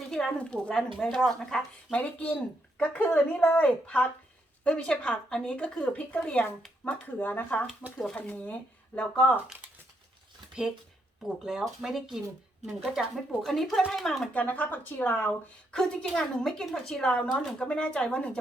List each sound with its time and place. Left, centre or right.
0.0 s a sound: centre
0.3 s a woman's voice: left
0.7 s a woman's voice: centre
1.9 s a woman's voice: left
6.8 s speech: left
7.9 s a woman's voice: centre
11.8 s speech: centre
14.3 s speech: left
15.7 s a woman's voice: centre